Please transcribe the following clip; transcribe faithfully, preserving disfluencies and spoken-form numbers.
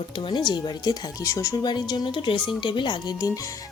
বর্তমানে যেই বাড়িতে থাকি। শ্বশুর বাড়ির জন্য তো ড্রেসিং টেবিল আগের দিন।